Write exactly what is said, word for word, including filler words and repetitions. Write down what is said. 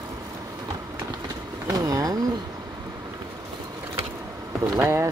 And the last